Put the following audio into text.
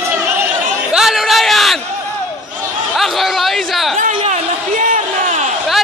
Dale, Brian. ¡Ajo, Rosa! Brian, las piernas.